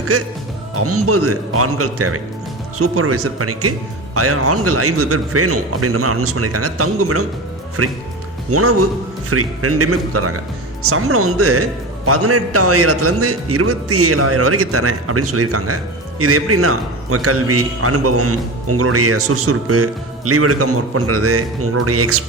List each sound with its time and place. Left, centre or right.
0.1 s a man's voice: right